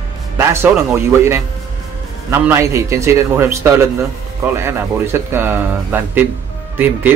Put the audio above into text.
Đa số là ngồi dự bị anh em. Năm nay thì Chelsea đang mua thêm Sterling nữa, có lẽ là Pulisic đang tìm kiếm.